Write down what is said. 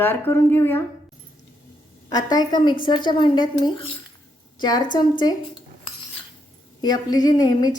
गार करून घेऊया. आता एका मिक्सरच्या भांड्यात मी 4 चमचे ही आपली जी नेहमीची